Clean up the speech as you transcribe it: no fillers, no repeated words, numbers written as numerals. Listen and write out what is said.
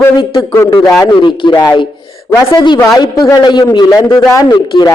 அனுபவித்துக் கொண்டுதான் இருக்கிறாய். வசதி வாய்ப்புகளையும் இழந்துதான் நிற்கிறாய்.